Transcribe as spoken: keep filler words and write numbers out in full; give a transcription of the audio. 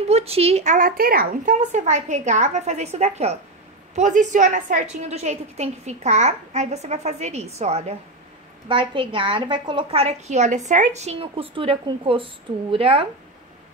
Embutir a lateral. Então, você vai pegar, vai fazer isso daqui, ó. Posiciona certinho do jeito que tem que ficar, aí você vai fazer isso, olha. Vai pegar, vai colocar aqui, olha, certinho, costura com costura.